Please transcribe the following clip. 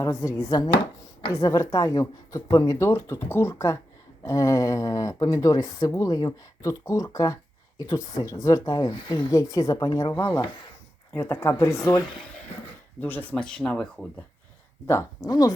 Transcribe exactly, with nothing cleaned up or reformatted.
Розрізаний. І завертаю тут помідор, тут курка, е- помідори з цибулею, тут курка і тут сир. Звертаю, і яйці запанірувала. І отака бризоль дуже смачна виходить. Да. Ну, ну.